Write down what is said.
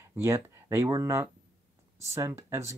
Yet they were not sent as